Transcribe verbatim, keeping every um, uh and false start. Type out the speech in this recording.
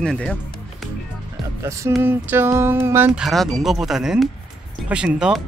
했는데요. 아까 순정만 달아 놓은 것보다는 훨씬 더.